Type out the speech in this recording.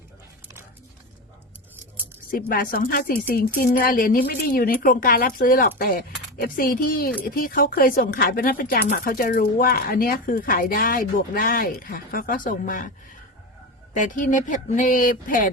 10 บาท 2544จริงๆเหรียญนี้ไม่ได้อยู่ในโครงการรับซื้อหรอกแต่ FC ที่เขาเคยส่งขายเป็นประจำอ่ะเขาจะรู้ว่า อันเนี้ยคือขายได้บวกได้ค่ะเขาก็ส่งมา แต่ที่ในแผ่น